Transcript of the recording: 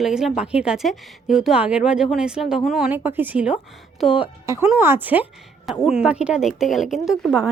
চলে গেছিলাম পাখির কাছে, যেহেতু আগের বার যখন এসেছিলাম তখনও অনেক পাখি ছিল, তো এখনও আছে। আর উট পাখিটা দেখতে গেলে কিন্তু একটু বাগান।